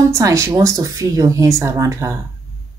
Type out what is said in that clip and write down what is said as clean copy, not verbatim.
Sometimes she wants to feel your hands around her.